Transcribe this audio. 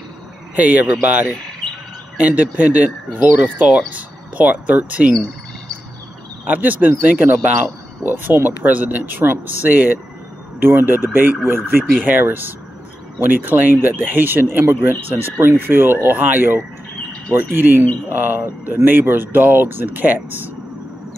Hey everybody, Independent Voter Thoughts, Part 13. I've just been thinking about what former President Trump said during the debate with VP Harris when he claimed that the Haitian immigrants in Springfield, Ohio, were eating the neighbors' dogs and cats.